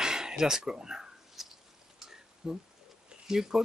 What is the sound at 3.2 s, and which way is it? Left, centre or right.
Speech, centre.